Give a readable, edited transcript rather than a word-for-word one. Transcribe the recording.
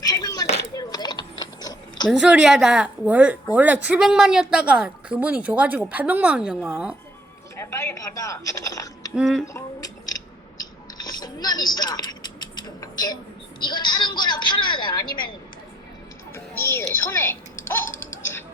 800만 원 그대로인데? 뭔 소리야, 나 원래 700만이었다가 그분이 줘가지고 800만 원이잖아. 야, 빨리 받아. 응. 겁나 비싸. 이거 다른 거랑 팔아야 돼. 아니면 네 손해. 어?